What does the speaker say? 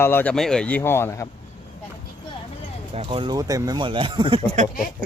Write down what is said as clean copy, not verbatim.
เราจะไม่เอ่ยยี่ห้อนะครับ แต่คนรู้เต็มไปหมดแล้ว